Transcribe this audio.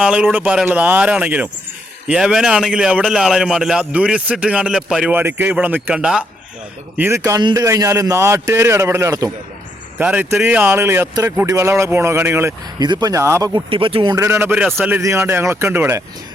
ആളുകളോട് പറയാനുള്ളത്, ആരാണെങ്കിലും എവനാണെങ്കിലും എവിടെ ആളായാലും പാടില്ല, ദുരിസിട്ട് കാണ്ടില്ല പരിപാടിക്ക് ഇവിടെ നിൽക്കണ്ട. ഇത് കണ്ടു കഴിഞ്ഞാൽ നാട്ടുകാർ ഇടപെടൽ നടത്തും. കാരണം ഇത്രയും ആളുകൾ എത്ര കുടിവെള്ളം അവിടെ പോകണോ നിങ്ങൾ. ഇതിപ്പോൾ ഞാൻ കുട്ടി ഇപ്പോൾ ചൂണ്ടിടാണ് ഇപ്പോൾ രസമല്ല ഇരുത്തിങ്ങാണ്ട് ഞങ്ങളൊക്കെ ഉണ്ട് ഇവിടെ.